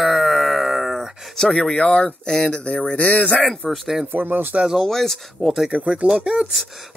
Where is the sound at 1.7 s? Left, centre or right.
Left.